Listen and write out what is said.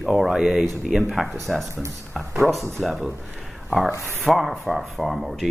RIAs or the impact assessments at Brussels level are far, far, far more